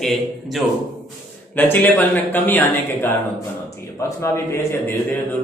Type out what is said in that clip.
जो लचीलेपन में कमी आने के कारण उत्पन्न होती है। पक्ष्माभी पेशियां धीरे धीरे।